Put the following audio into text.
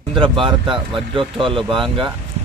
స్వతంత్ర భారత వజ్రోత్సవాల్లో భాగంగా.